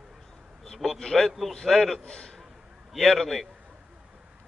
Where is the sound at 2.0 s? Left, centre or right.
Centre.